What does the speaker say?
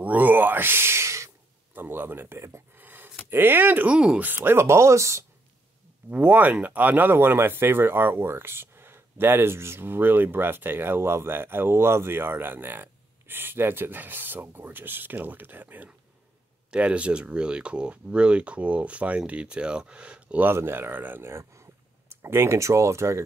Rush. I'm loving it, babe. And, ooh, Slave of Bolas. Another one of my favorite artworks. That is just really breathtaking. I love that. I love the art on that. That is so gorgeous. Just get a look at that, man. That is just really cool. Really cool. Fine detail. Loving that art on there. Gain control of target